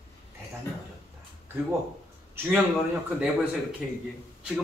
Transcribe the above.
대단히 어렵다. 그리고 중요한 거는요, 그 내부에서 이렇게 얘기해요. 지금.